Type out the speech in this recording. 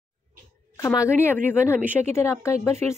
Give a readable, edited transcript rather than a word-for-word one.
खमागणी everyone, हमेशा की तरह आपका एक बार फिर।